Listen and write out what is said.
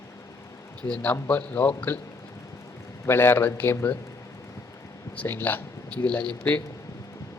இது நம்ம லோக்கல் விளையாடுற கேமு, சரிங்களா? இதில் எப்படி?